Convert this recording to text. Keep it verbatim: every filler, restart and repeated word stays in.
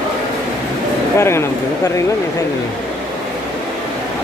உட்காருங்க, நம்ம உட்காருங்களா? நீங்கள்.